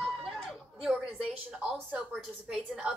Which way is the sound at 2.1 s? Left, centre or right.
Centre.